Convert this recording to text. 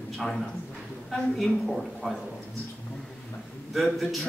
China and import quite a lot. The